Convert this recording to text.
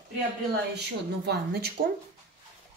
Приобрела еще одну ванночку.